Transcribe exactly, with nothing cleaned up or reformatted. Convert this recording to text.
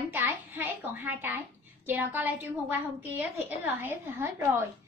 Cái hai ích còn hai cái. Chị nào coi livestream hôm qua hôm kia thì ích lờ hai ích thì hết rồi.